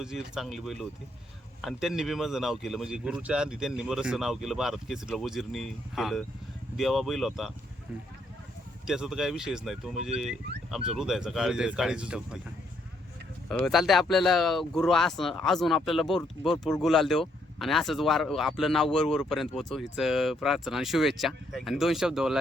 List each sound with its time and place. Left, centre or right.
0.0 s speech: centre
8.9 s speech: centre
13.5 s speech: centre